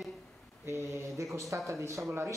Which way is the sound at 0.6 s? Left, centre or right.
Right.